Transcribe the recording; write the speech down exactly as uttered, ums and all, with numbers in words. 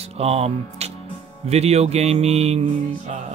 Um, video gaming, uh,